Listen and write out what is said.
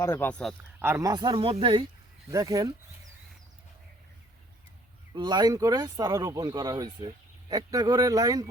5.5 হাত। আর মাচার মধ্যেই দেখেন লাইন করে চারা রোপণ করা হয়েছে, একটা করে লাইন।